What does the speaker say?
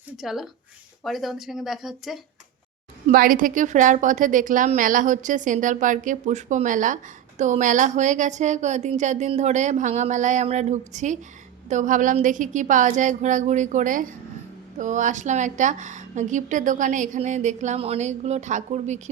চলো পরে তোমাদের সঙ্গে দেখা হচ্ছে। বাড়ি থেকে ফেরার পথে দেখলাম মেলা হচ্ছে সেন্ট্রাল পার্কে, পুষ্প মেলা। তো মেলা হয়ে গেছে 3-4 দিন ধরে, ভাঙা মেলায় আমরা ঢুকছি। তো ভাবলাম দেখি কি পাওয়া যায় ঘোরাঘুরি করে। তো আসলাম একটা গিফটের দোকানে। এখানে দেখলাম অনেকগুলো ঠাকুর বিক্রি।